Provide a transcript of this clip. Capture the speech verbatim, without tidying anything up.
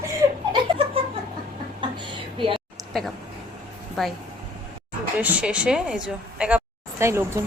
Pack up, by. শুটের শেষে এই যে প্যাক আপ, তাই লোকজন।